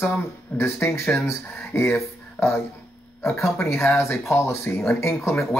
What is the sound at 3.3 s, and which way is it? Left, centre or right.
Speech, left.